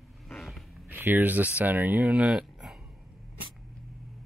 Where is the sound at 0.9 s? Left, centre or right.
Right.